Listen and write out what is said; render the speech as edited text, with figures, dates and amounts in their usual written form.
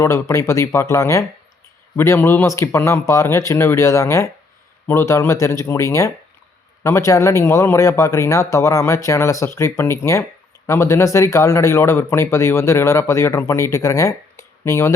விற்பனை பதிவு பார்க்கலாங்க. வீடியோ முழுவதுமாக ஸ்கிப் பண்ணாமல் பாருங்கள். சின்ன வீடியோ தாங்க, முழு தாழ்மை தெரிஞ்சுக்க முடியுங்க. நம்ம சேனலை நீங்கள் முதல் முறையாக பார்க்குறீங்கன்னா தவறாமல் சேனலை சப்ஸ்கிரைப் பண்ணிக்கங்க. நம்ம தினசரி கால்நடைகளோட விற்பனை பதிவு வந்து ரெகுலராக பதிவேற்றம் பண்ணிகிட்டு இருக்கிறேங்க. நீங்கள் வந்து.